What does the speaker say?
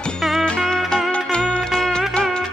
(no speech)